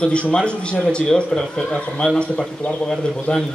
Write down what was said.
Tot i sumar els suficients regidors per a formar el nostre particular govern del Botànic.